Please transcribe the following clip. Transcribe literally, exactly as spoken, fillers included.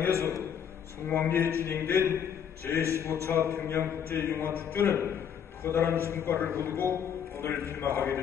에서 성황리에 진행된 제십오 차 평양국제영화축전은 커다란 성과를 거두고 오늘 폐막하게.